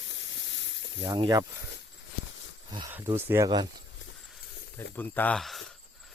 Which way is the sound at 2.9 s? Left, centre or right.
Centre.